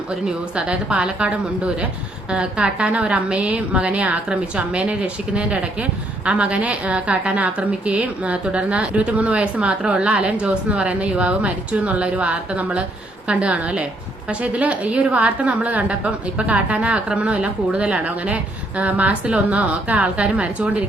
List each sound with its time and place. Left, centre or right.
0.3 s a woman's voice: centre